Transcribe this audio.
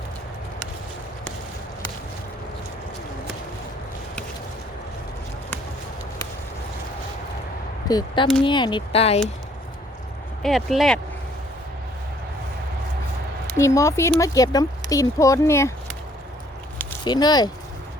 ถืกตำแยนี่ตาย แอดแลด นี่หมอฟินมาเก็บนำตีนโพนเนี่ย ฟินเอ้ย